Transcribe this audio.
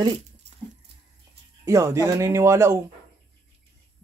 Dali. Iyo, di naniniwala oh.